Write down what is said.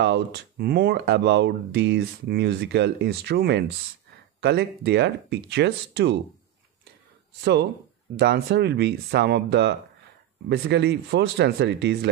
Out more about these musical instruments. Collect their pictures too. So the answer will be some of the, basically first answer it is.